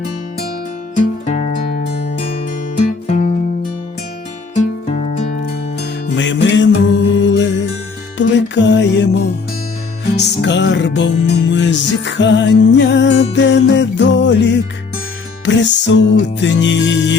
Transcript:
Ми минуле плекаємо скарбом зітхання, де недолік присутній.